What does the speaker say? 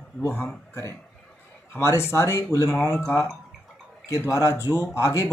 वो हम करें। हमारे सारे उलमाओं के द्वारा जो आगे।